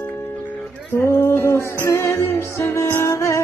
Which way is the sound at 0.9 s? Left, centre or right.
Left.